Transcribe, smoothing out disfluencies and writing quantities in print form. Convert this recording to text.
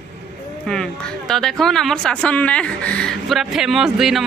ତ ଦେଖୁନ୍, ଆମର୍ ଶାସନ ନେ ପୁରା ଫେମସ୍ 2 ନମ୍ବର।